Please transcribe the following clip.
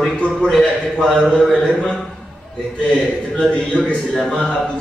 Incorporé a este cuadro de Bellermann este platillo que se llama.